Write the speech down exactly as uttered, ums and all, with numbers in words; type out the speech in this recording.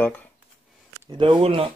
И довольно.